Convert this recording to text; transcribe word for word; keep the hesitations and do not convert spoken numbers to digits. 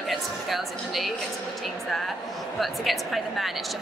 Against some of the girls in the league and some of the teams there, but to get to play the men, it's just